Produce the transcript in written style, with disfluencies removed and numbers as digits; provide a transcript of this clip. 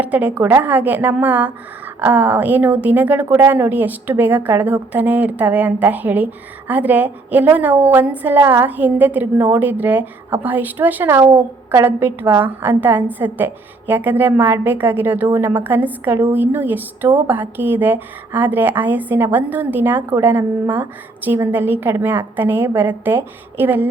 Birthday ಕೂಡ ಹಾಗೆ ನಮ್ಮ ಏನು ದಿನಗಳು ಕೂಡ ನೋಡಿ ಎಷ್ಟು ಬೇಗ ಕಳೆದು ಹೋಗ್ತಾನೇ ಇರ್ತವೆ ಅಂತ ಹೇಳಿ. ಆದರೆ ಎಲ್ಲೋ ನಾವು ಒಂದು ಸಲ ಹಿಂದೆ ತಿರುಗಿ ನೋಡಿದರೆ, ಅಬ್ಬಾ, ಇಷ್ಟು ವರ್ಷ ನಾವು ಕಳೆದ್ಬಿಟ್ವಾ ಅಂತ ಅನಿಸುತ್ತೆ. ಯಾಕಂದರೆ ಮಾಡಬೇಕಾಗಿರೋದು ನಮ್ಮ ಕನಸುಗಳು ಇನ್ನೂ ಎಷ್ಟೋ ಬಾಕಿ ಇದೆ. ಆದರೆ ಆಯಸ್ಸಿನ ಒಂದೊಂದು ದಿನ ಕೂಡ ನಮ್ಮ ಜೀವನದಲ್ಲಿ ಕಡಿಮೆ ಆಗ್ತಾನೇ ಬರುತ್ತೆ. ಇವೆಲ್ಲ.